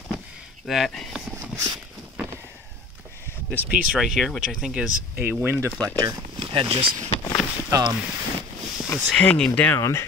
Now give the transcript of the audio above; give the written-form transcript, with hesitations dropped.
That this piece right here, which I think is a wind deflector, had just was hanging down.